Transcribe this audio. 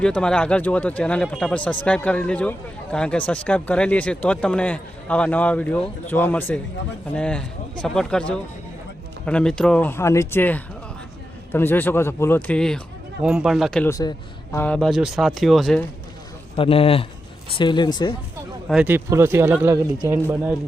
Video તમારે આગળ જુઓ તો ચેનલને ફટાફટ સબસ્ક્રાઈબ કરી લેજો, કારણ કે સબસ્ક્રાઈબ કરેલી હશે તો જ તમને આવા નવા વિડીયો જોવા મળશે અને સપોર્ટ કરજો. અને મિત્રો, આ નીચે તમે જોઈ શકો છો, ફૂલોથી ઓમ પણ લખેલું છે. આ બાજુ સાથીઓ છે અને શિવલિંગ છે. અહીંથી ફૂલોથી અલગ અલગ ડિઝાઇન બનાવેલી.